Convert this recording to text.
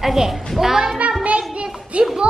Okay. Well, what about make this table?